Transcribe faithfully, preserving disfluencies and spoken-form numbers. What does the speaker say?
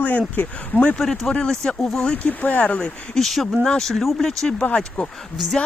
Ми перетворилися у великі перли, і щоб наш люблячий батько взяв.